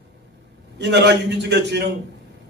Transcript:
이 나라 유민족의 주인은